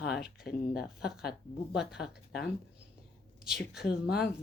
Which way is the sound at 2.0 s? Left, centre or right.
Left.